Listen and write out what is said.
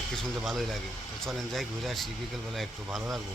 শুনতে ভালোই লাগে। তো চলেন যাই, ঘুরে আসি, বিকেলবেলা একটু ভালো লাগবো।